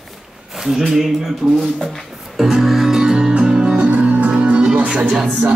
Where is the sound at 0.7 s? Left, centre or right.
Centre.